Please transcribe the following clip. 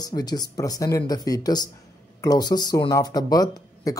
Which is present in the fetus closes soon after birth.